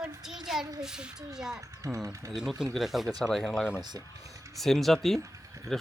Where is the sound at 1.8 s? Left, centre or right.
Right.